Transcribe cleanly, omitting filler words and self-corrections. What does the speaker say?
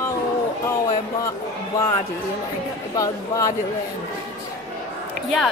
Our body, like about body language. Yeah.